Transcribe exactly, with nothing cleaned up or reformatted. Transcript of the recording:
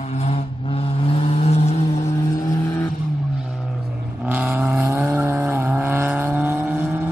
(no speech)